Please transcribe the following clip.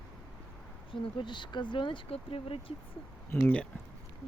Що, не хочеш в козленочка превратиться? Ні.